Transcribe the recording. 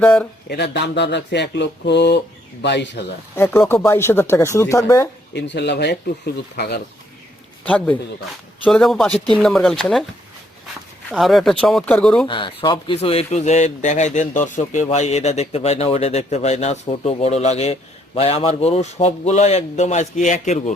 এটার দাম দর রাখছে 1,22,000। 1,22,000 টাকা। সুযোগ থাকবে? ইনশাল্লাহ ভাই, একটু সুযোগ থাকার থাকবে। সুযোগ আছে। চলে যাবো পাশে 3 নম্বর কালেকশনে, আরো একটা চমৎকার গরু। হ্যাঁ, সবকিছু একটু যে দেখাই দেন দর্শককে ভাই, এটা দেখতে পাই না, ওইটা দেখতে পাই না, ছোট বড় লাগে ভাই। আমার গরু সবগুলাই একদম আজকে একের গরু।